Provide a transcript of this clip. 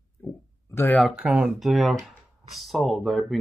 They are sold. They've been